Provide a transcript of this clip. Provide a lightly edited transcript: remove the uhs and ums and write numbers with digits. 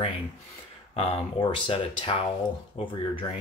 Drain, or set a towel over your drain.